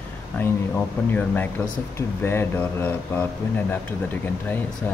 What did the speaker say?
I open your Microsoft Word or PowerPoint, and after that you can try. So